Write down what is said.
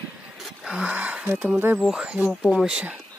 Поэтому дай бог ему помощи.